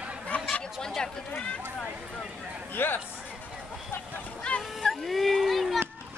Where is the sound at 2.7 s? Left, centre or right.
Left.